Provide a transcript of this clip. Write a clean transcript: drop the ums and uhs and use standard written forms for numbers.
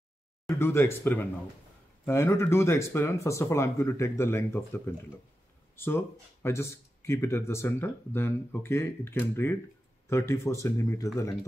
To do the experiment now. Now, in order to do the experiment, first of all, I'm going to take the length of the pendulum. So I just keep it at the center. Then, okay, it can read 34 centimeters the length.